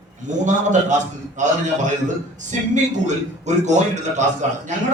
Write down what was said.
മൂന്നാമത്തെ ടാസ്ക് അതാണ് ഞാൻ പറയുന്നത്, സ്വിമ്മിംഗ് പൂളിൽ ഒരു കോയിൻ ഇടുന്ന ടാസ്ക് ആണ്. ഞങ്ങളുടെ.